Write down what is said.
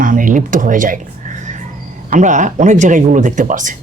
লিপ্ত হয়ে যায়। আমরা অনেক জায়গায়গুলো দেখতে পারছি।